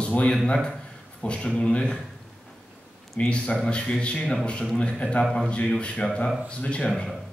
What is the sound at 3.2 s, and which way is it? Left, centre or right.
A man's voice, left.